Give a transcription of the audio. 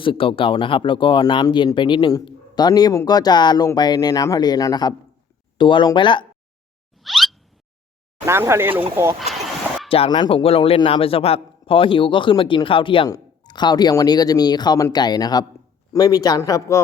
สึกเก่าๆนะครับ แล้วก็น้ำเย็นไปนิดนึง ตอนนี้ผมก็จะลงไปในน้ำทะเลแล้วนะครับ ตัวลงไปละ น้ำทะเลลงคอ จากนั้นผมก็ลงเล่นน้ำไปสักพัก พอหิวก็ขึ้นมากินข้าวเที่ยง ข้าวเที่ยงวันนี้ก็จะมีข้าวมันไก่นะครับ ไม่มีจานครับก็